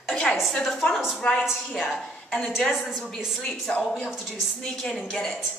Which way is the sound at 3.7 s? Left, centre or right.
Left.